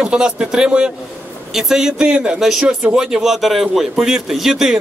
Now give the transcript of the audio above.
Хто нас підтримує. І це єдине, на що сьогодні влада реагує. Повірте, єдине.